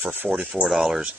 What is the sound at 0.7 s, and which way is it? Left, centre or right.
Speech, centre.